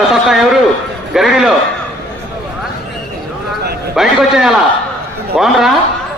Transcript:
ఎవరు గరిడిలో బయటకు వచ్చేయాలా? ఓనరా?